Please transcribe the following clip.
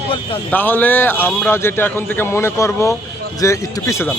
তাহলে আমরা যেটা এখন থেকে মনে করব যে একটু পিছিয়ে যান।